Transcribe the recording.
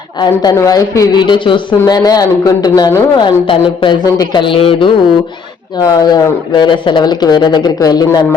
And తన wife ఈ video చూస్తుందనే అనుకుంటున్నాను. అండ్ తను ప్రెసెంట్ ఇక్కడ లేదు, వేరే సెలవులకి వేరే దగ్గరికి వెళ్ళింది అనమాట.